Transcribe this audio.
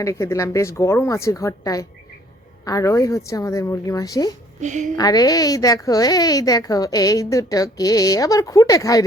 রেখে দিলাম, বেশ গরম আছে ঘরটায়। আর ওই হচ্ছে আমাদের মুরগি মাসি। আরে এই দেখো, এই দেখো, এই দুটো কে আবার খুঁটে খায়।